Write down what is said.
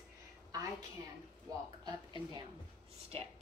I can walk up and down steps.